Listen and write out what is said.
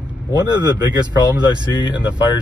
One of the biggest problems I see in the fire